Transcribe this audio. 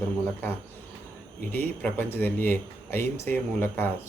ಮೂಲಕ ಇಡೀ ಪ್ರಪಂಚದಲ್ಲಿಯೇ ಅಹಿಂಸೆಯ ಮೂಲಕ.